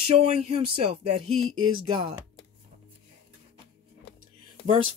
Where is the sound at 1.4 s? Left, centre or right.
Right.